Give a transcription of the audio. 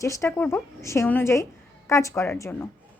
চেষ্টা করব সে অনুযায়ী কাজ করার জন্য।